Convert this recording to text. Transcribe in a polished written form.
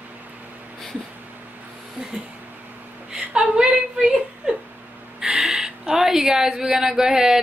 I'm waiting for you. All right, you guys, we're gonna go ahead.